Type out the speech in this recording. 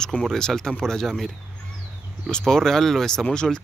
Como resaltan por allá, mire. Los pavos reales los estamos soltando.